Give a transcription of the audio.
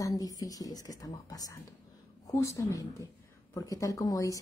Tan difíciles que estamos pasando. Justamente porque, tal como dice